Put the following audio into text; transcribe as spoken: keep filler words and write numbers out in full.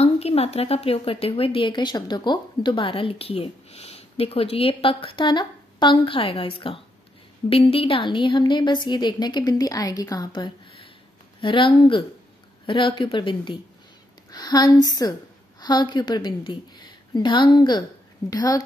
अंग की मात्रा का प्रयोग करते हुए दिए गए शब्दों को दोबारा लिखिए। देखो जी, ये पख था ना, पंख आएगा इसका। बिंदी डालनी है हमने, बस ये देखना है कि बिंदी आएगी कहाँ पर। रंग, र के ऊपर बिंदी। हंस, ह के ऊपर बिंदी। ढंग, ढ।